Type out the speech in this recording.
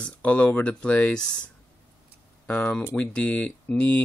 All over the place, with the knee.